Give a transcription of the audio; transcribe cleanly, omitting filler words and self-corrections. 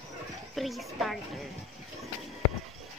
Pre-starter.